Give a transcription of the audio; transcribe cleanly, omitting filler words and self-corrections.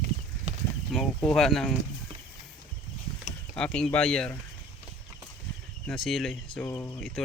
Makukuha ng aking buyer na sili. So ito.